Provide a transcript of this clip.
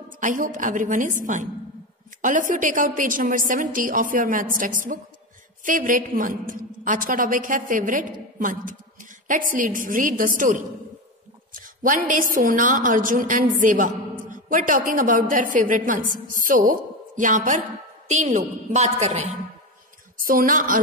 I hope everyone is fine. All of you take out page number 70 of your maths textbook, Favorite Month. आज का topic है favorite month. Let's read the story. One day Sona, Arjun and Zeba were talking about their favorite months. So यहाँ पर तीन लोग बात कर रहे हैं, सोना,